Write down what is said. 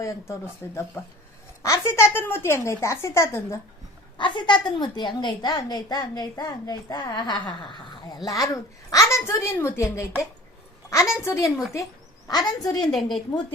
ಹೆಂಗೆ ತೋರಿಸ್ತಿದ್ದಪ್ಪ. ಅರ್ಸಿ ತಾತನ ಮೂತಿ ಹೆಂಗೈತೆ? ಅರ್ಸಿ ತಾತಂದು, ಅರ್ಸಿ ತಾತನ ಮೂತಿ ಹಂಗೈತಾ? ಹಂಗೈತಾ? ಹಂಗೈತಾ? ಹಂಗೈತಾ? ಹಾ ಹಾ ಹಾ ಹಾ. ಎಲ್ಲಾರು. ಆನಂದ್ ಸೂರ್ಯನ ಮೂತಿ ಹೆಂಗೈತೆ? ಆನಂದ್ ಸೂರ್ಯನ ಮೂತಿ, ಆನಂದ್ ಸೂರ್ಯಂದು ಹೆಂಗೈತೆ ಮೂತಿ?